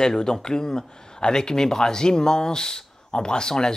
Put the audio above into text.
Ailes d'enclume, avec mes bras immenses, embrassant la.